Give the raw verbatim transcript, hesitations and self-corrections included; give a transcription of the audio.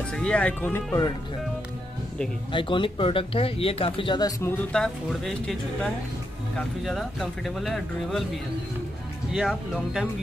ये iconic product है। देखिए आइकॉनिक प्रोडक्ट है, ये काफ़ी ज़्यादा स्मूथ होता है, four way stitch होता है, काफ़ी ज़्यादा कंफर्टेबल है, ड्यूरेबल भी है। ये आप लॉन्ग टाइम।